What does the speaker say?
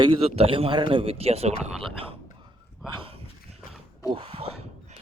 5 ತಲೆಮಾರಿನ ವ್ಯತ್ಯಾಸಗಳು ಇವೆಲ್ಲ. ಉಫ್.